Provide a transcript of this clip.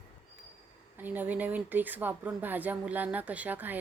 आणि नवीन नवीन ट्रिक्स वापरून भाज्या मुलांना कशा खायला.